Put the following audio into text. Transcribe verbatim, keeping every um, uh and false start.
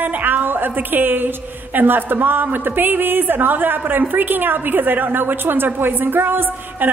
Out of the cage and left the mom with the babies and all that, but I'm freaking out because I don't know which ones are boys and girls, and